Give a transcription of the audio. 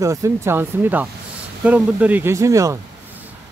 어심치 않습니다. 그런 분들이 계시면.